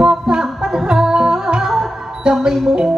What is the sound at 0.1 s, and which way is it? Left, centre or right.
Music, centre.